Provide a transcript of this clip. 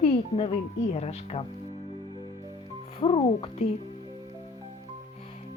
Новим іграшкам. Фрукти.